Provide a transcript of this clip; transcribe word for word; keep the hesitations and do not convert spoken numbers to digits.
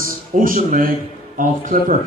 Ocean leg of Clipper.